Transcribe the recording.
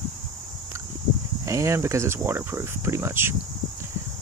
And because it's waterproof, pretty much.